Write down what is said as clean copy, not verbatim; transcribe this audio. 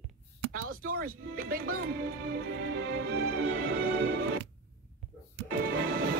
Palace doors. Bing, bang, boom.